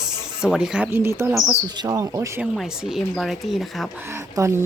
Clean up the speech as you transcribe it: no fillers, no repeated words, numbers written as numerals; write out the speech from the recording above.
สวัสดีครับ ยินดีต้อนรับเข้าสู่ช่องโอเชียงใหม่ CM Variety นะครับ ตอนนี้